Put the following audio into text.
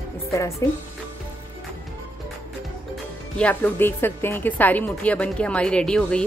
इस तरह से। ये आप लोग देख सकते हैं कि सारी मुठिया बन के हमारी रेडी हो गई।